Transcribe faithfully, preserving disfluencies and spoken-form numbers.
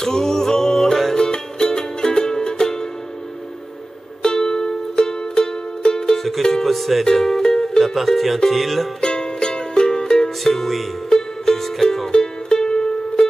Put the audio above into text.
Trouvons-les. Ce que tu possèdes t'appartient-il? Si oui, jusqu'à quand?